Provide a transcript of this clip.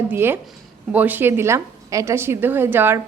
দিয়ে বসিয়ে দিলাম। এটা সিদ্ধ হয়ে যাওয়ার।